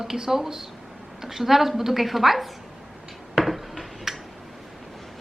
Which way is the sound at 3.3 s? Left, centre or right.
Centre.